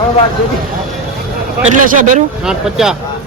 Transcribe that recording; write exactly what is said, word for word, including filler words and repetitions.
કેટલા છે બેરું? આઠ પચાસ.